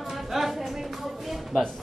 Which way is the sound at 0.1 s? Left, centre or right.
Centre.